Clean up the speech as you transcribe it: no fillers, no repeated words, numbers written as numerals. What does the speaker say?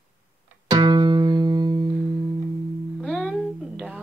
And